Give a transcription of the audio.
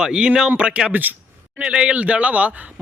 ഇനാം പ്രഖ്യാപിച്ചു. നിലയിൽ ദളവ.